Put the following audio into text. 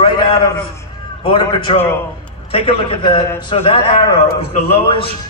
Right out of Border Patrol. Take a look at that. So that arrow is the lowest.